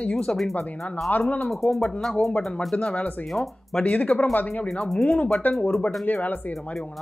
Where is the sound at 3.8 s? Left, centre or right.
Left.